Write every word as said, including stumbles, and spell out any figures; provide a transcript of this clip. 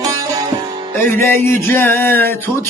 Öyle yüce tut.